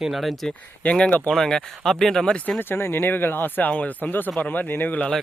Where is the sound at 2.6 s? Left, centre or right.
Left.